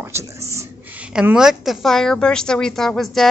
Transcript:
Watching this. And look, the firebush that we thought was dead